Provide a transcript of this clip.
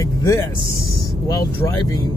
This while driving.